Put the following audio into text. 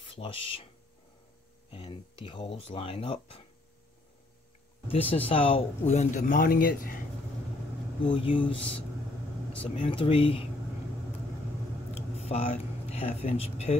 Flush, and the holes line up. This is how we end up mounting it. We'll use some M3 5 1/2 inch.